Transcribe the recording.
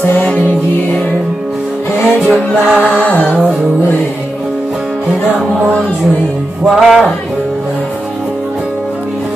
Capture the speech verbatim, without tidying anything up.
Standing here, and you're miles away, and I'm wondering why you left.